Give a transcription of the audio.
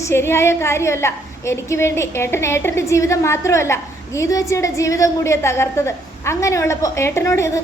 ശരിയായ കാര്യമല്ല. എനിക്ക് വേണ്ടി ഏട്ടൻ ഏട്ടന്റെ ജീവിതം മാത്രമല്ല, ഗീതു അച്ചിയുടെ ജീവിതം കൂടിയാണ് തകർത്തത്. അങ്ങനെയുള്ളപ്പോൾ ഏട്ടനോട് ഇത്